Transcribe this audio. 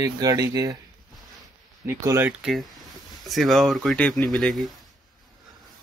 एक गाड़ी के निकोलाइट के सिवा और कोई टेप नहीं मिलेगी।